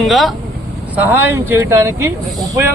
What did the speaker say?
సహాయం చేయటానికి ఉపయోగ.